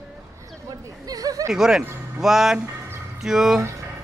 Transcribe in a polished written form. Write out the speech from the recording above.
ঘোরেন। 1 2।